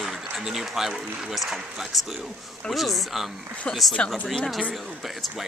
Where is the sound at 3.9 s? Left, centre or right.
Centre.